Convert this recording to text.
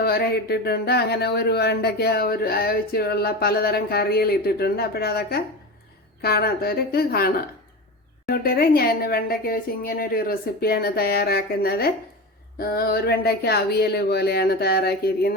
തോരൻ ഇട്ടിട്ടുണ്ട്. അങ്ങനെ ഒരു വെണ്ടയ്ക്ക ഒരു വെച്ചുള്ള പലതരം കറികൾ ഇട്ടിട്ടുണ്ട്. അപ്പോഴതൊക്കെ കാണാത്തവർക്ക് കാണാം. കൂട്ടുകാരെ, ഞാൻ വെണ്ടയ്ക്ക വെച്ച് ഇങ്ങനെ ഒരു റെസിപ്പിയാണ് തയ്യാറാക്കുന്നത്. ഒരു വെണ്ടയ്ക്ക അവിയൽ പോലെയാണ് തയ്യാറാക്കിയിരിക്കുന്നത്.